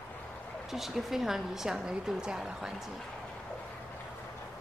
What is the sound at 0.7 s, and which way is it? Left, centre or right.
A woman's voice, centre.